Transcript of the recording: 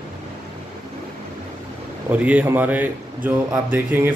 और ये हमारे जो आप देखेंगे।